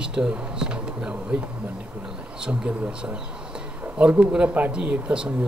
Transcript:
कुरा हो है भन्ने कुरालाई सङ्केत गर्छ। अर्को कुरा पार्टी एकता संयोजन।